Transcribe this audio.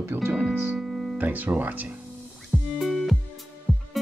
Hope you'll join us. Thanks for watching.